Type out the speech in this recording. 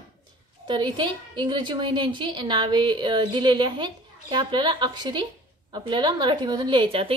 तर इथे इंग्रजी महिन्यांची नावे दिलेली आहेत, ते आपल्याला अक्षरी आपल्याला मराठीमधून लिहायचं. आता.